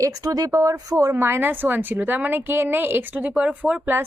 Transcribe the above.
X to the power four minus one ছিল, তার মানে কে নেই? X to the power four plus.